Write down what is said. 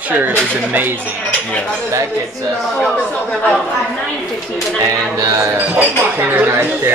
Sure is amazing. Yes. That gets us. And Taylor and I share.